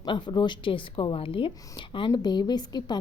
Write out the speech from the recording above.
Roast చేసుకోవాలి. And బేబీస్కి.